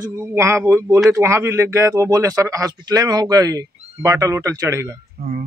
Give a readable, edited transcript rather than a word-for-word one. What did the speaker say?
वहाँ बोले तो वहाँ भी ले गए तो वो बोले सर हॉस्पिटल में होगा ये बाटल वोटल चढ़ेगा।